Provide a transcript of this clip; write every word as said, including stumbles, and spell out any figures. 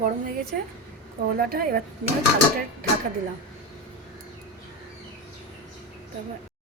গরম হয়ে গেছে করলাটা, এবার নিয়ে থালাটা ঢাকা দিলাম। তারপর।